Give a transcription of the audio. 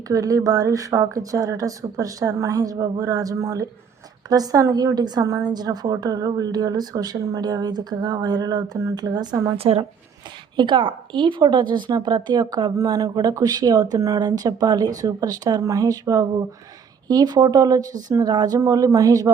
వెళ్ళి భారీ షాక్ ఇచ్చారట సూపర్ స్టార్ మహేష్ బాబు, రాజమౌళి. ప్రస్తుతానికి వీటికి సంబంధించిన ఫోటోలు, వీడియోలు సోషల్ మీడియా వేదికగా వైరల్ అవుతున్నట్లుగా సమాచారం. ఇక ఈ ఫోటో చూసిన ప్రతి ఒక్క అభిమాని కూడా ఖుషి అవుతున్నాడని చెప్పాలి. సూపర్ స్టార్ మహేష్ బాబు ఈ ఫోటోలో చూసిన రాజమౌళి, మహేష్ బాబు.